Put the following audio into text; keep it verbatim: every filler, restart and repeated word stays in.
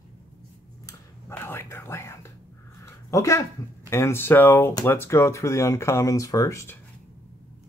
But I like that land. Okay, and so let's go through the uncommons first.